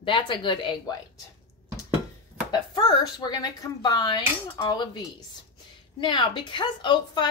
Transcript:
That's a good egg white. But first, we're gonna combine all of these. Now, because Oatfy